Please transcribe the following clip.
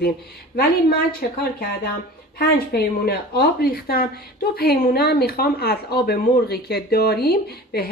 ولی من چه کار کردم؟ 5 پیمونه آب ریختم، 2 پیمونه هم می‌خوام از آب مرغی که داریم.